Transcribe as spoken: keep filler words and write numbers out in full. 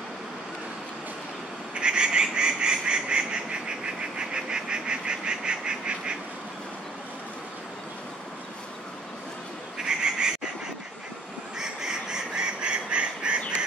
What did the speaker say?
(no speech)